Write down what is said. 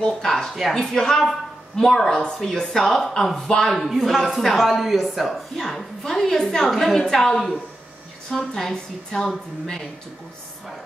Cash. Yeah. If you have morals for yourself and value for You have to yourself. value yourself. Yeah, value yourself. Let me tell you, sometimes you tell the men to go somewhere.